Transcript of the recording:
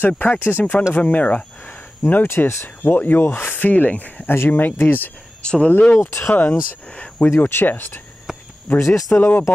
So practice in front of a mirror. Notice what you're feeling as you make these sort of little turns with your chest. Resist the lower body.